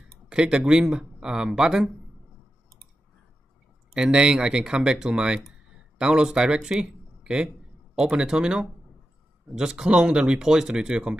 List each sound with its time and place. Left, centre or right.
0.3 s speech: centre
3.9 s speech: centre